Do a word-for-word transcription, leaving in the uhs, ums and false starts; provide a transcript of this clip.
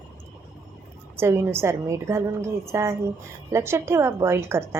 चवीनुसार मीठ घालून घ्यायचं आहे. लक्षात ठेवा, बॉईल करताना.